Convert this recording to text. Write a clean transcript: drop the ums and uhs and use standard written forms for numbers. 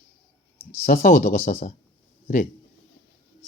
ससा होतो का ससा रे?